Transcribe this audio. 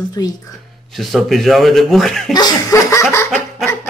Ci sto pigiama de buche.